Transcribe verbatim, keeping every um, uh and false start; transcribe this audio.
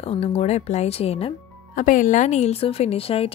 ഒന്നും കൂടെ അപ്ലൈ ചെയ്യണം. അപ്പോൾ എല്ലാ നെയിൽസും ഫിനിഷ് ആയിട്ട്.